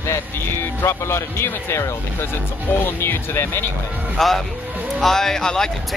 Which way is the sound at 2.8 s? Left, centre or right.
Left.